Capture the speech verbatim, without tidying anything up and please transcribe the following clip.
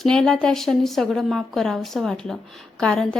स्नेहला त्या क्षणी सगळं माफ करावंसं वाटलं, कारण त्या.